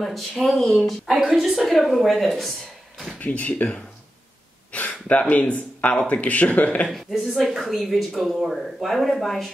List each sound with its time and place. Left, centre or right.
0.0 s speech: centre
3.2 s speech: left
4.7 s gasp: left
5.3 s speech: left
6.9 s speech: centre